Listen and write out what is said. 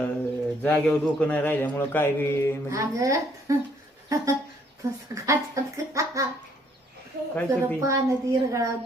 जागेवर डोकं नाही राहिल्यामुळं काय बी म्हणजे. अगं, तसं खात्यात का? तुला काय करते? पाण्यात इरगळा.